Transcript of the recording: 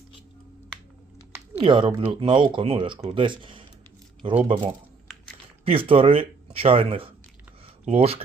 Я роблю на око, ну я ж кажу, десь робимо 1,5 чайних ложки.